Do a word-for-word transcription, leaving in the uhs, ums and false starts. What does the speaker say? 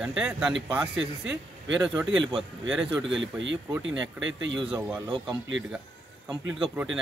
అంటే దాన్ని పాస్ చేసేసి వేరే చోటుకి వెళ్ళిపోతుంది. వేరే చోటుకి వెళ్ళిపోయి ప్రోటీన్ ఎక్కడైతే యూజ్ అవ్వాలో కంప్లీట్గా కంప్లీట్గా ప్రోటీన్.